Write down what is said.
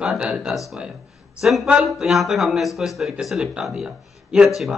का delta square, simple. तो यहां तक हमने इसको इस तरीके से निपटा दिया, ये अच्छी बात।